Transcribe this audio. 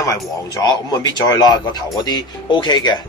因為黃咗，咁啊搣咗佢啦，個頭嗰啲 OK 嘅。